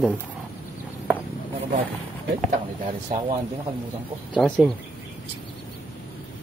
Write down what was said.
Doon. Nakabago. Eh, tanga na dari sawan din, nakalimutan ko. Tsaka sino?